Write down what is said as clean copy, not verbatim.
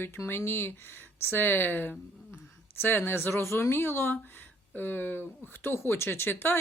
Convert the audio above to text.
Мені це не зрозуміло. Хто хоче, читає.